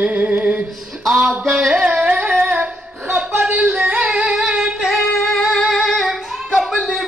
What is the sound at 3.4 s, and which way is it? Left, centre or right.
Yodeling, right.